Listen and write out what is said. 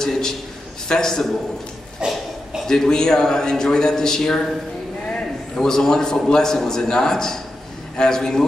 Heritage Festival. Did we enjoy that this year? Amen. It was a wonderful blessing, was it not? As we move